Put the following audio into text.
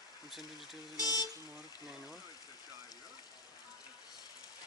I'm sending details in order to mark manual.